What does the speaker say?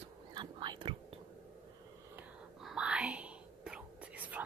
Not my throat. My throat is from.